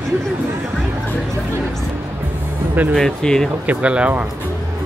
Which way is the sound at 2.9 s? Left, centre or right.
Centre.